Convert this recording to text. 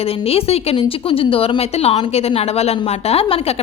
కదండి. సో ఇక్కడ నుంచి కొంచెం దూరం అయితే లోన్కి అయితే నడవాలన్నమాట. మనకి అక్కడ.